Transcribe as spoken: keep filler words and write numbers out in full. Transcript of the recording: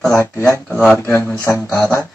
Pelatihan Keluarga Nusantara.